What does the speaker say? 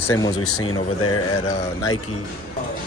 Same ones we've seen over there at Nike.